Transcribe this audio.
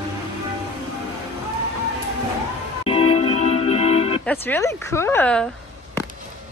That's really cool.